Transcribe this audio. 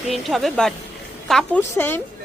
Print হবে, but কাপড় same.